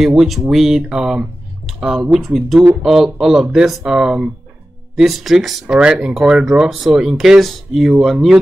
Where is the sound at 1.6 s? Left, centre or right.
Centre.